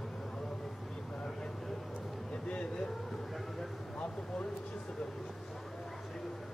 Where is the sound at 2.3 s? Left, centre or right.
Left.